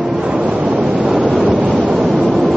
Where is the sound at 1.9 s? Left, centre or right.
Centre.